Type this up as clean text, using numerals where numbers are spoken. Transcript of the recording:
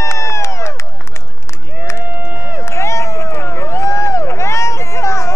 Did you hear it? Did you hear the sonic boom?